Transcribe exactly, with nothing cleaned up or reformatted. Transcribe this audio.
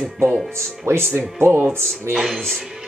Bullets. Wasting bullets means